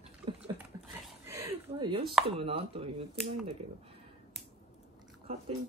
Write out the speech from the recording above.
まあ、よしともなんとも言ってないんだけど、勝手に。